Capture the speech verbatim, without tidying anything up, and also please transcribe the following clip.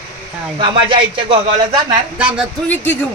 काय? माझ्या आईच्या गोगावला जाणार. जाणार तू इतकी घेऊन.